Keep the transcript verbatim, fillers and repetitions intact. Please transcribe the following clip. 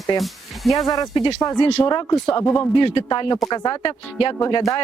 Я зараз підійшла з іншого ракурсу, аби вам більш детально показати, як виглядає.